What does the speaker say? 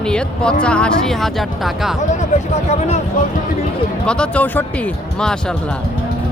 নিয়ত 85,000 টাকা। কত? 64। মাশাল্লাহ।